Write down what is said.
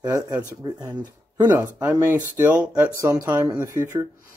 And who knows, I may still at some time in the future